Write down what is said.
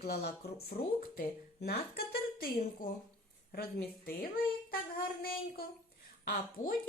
Клала фрукти на скатертинку, розмістила їх так гарненько, а потім.